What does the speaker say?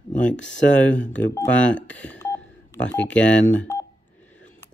Like so, go back, back again.